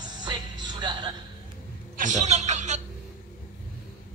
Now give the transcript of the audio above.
Saudara. Bentar.